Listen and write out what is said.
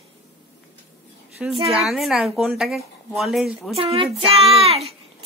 শুধু জানে না কোনটাকে বলে, ও কিন্তু জানে।